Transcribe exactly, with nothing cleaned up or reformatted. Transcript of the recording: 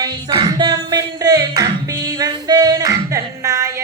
சொந்தம் என்று நம்பி வந்தேன் அந்த நாய.